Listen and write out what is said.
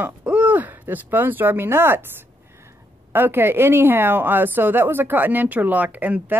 Ooh, this phone's driving me nuts. Okay, anyhow, so that was a cotton interlock, and